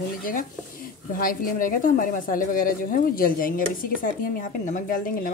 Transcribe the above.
लीजिएगा। तो high flame रहेगा तो हमारे मसाले वगैरह जो है वो जल जाएंगे। अब इसी के साथ ही हम यहाँ पे नमक डाल देंगे। नमक।